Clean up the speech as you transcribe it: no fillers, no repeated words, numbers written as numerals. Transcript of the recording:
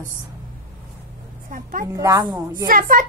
Zapatos. Lango, yes. Zapatos.